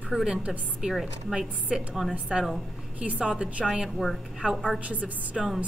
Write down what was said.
Prudent of spirit, might sit on a settle. He saw the giant work, how arches of stone.